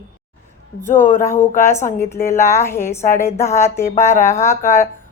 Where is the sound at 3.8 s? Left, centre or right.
Left.